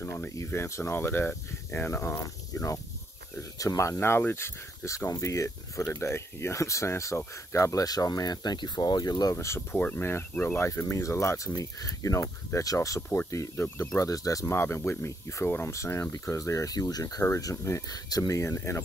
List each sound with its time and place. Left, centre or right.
0.0 s speech: left
2.1 s speech: left
4.8 s speech: left
7.7 s speech: left
9.3 s speech: left
9.8 s speech: left
10.8 s speech: left
13.9 s speech: left
14.5 s speech: left